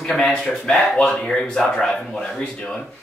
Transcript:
Command strips. Matt wasn't here. He was out driving, whatever he's doing.